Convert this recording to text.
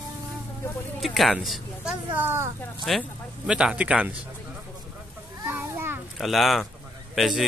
Τι κάνεις; Μετά, τι κάνεις; Καλά. Καλά. Παίζεις.